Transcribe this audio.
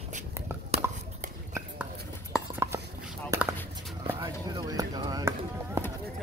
I should have gone.